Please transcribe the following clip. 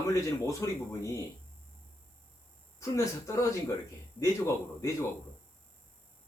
맞물려지는 모서리 부분이 풀면서 떨어진 거 이렇게 네 조각으로, 네 조각으로.